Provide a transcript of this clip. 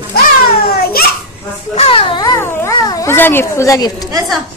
Puja gift, Puja gift.